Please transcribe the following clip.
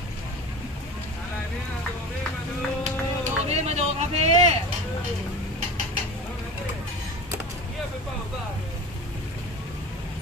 อะไรพี่มาดูพี่มาดู พี่มาดูครับพี่ เงียบไปเปล่าเปล่า